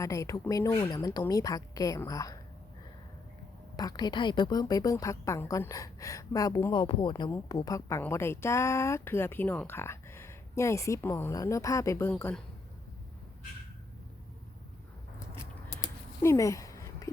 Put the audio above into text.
ได้ทุกเมนูน่ะมันต้องมีผักแกล้มค่ะ ผักไทยๆไปเบิ่งผักปังก่อน ว่าบุ๋มเว้าโพดนะบุ๋มปลูกผักปังบ่ได้จักเทื่อพี่น้องค่ะ ย้าย10หม้องแล้วเนาะพาไปเบิ่งก่อน นี่แหม